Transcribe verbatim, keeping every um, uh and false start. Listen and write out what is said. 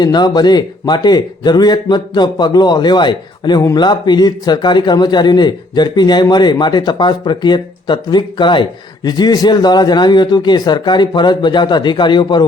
ન બને માટે જરૂરિયાતમંદ પગલાં લેવાય અને હુમલા પીડિત સરકારી કર્મચારીઓને ઝડપી ન્યાય મળે માટે તપાસ પ્રક્રિયા ત્વરિત કરાય. ડીજીવીસીએલ દ્વારા જણાવ્યું હતું કે સરકારી ફરજ બજાવતા અધિકારીઓ પર.